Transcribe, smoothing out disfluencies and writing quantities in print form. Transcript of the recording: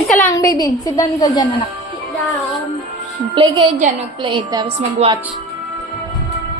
Ka lang, baby. Sit down ka dyan, anak. Sit down. Play kayo dyan. Mag-play. Tapos mag-watch.